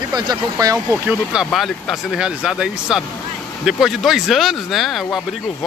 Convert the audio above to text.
E para a gente acompanhar um pouquinho do trabalho que está sendo realizado aí, sabe? Depois de 2 anos, né? O abrigo